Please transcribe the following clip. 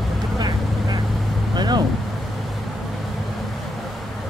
Back, back. I know.